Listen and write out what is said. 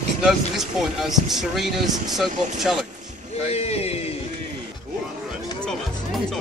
Known from this point as Serena's Soapbox Challenge. Okay? Thomas.